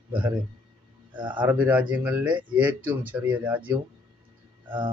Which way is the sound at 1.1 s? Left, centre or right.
Centre.